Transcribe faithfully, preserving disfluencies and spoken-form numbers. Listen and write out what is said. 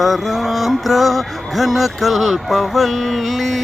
ఉత్తరాంధ్ర ఘన కల్పవల్లి.